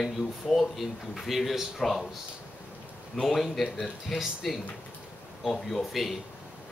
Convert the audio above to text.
You fall into various trials, knowing that the testing of your faith.